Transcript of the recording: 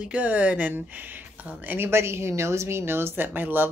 Good. And anybody who knows me knows that my love